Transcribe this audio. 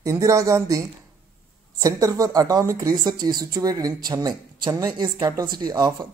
Indira Gandhi Centre for Atomic Research is situated in Chennai. Chennai is capital city of